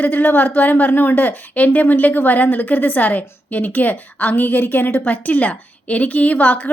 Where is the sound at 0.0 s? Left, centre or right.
Left.